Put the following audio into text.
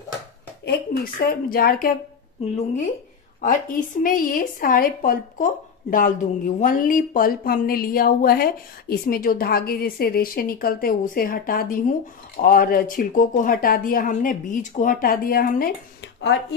एक mixer jar क्या लूंगी और इसमें ये सारे पल्प को डाल दूंगी। ओनली पल्प हमने लिया हुआ है। इसमें जो धागे जैसे रेशे निकलते हैं उसे हटा दी हूँ और छिलकों को हटा दिया हमने, बीज को हटा दिया हमने। और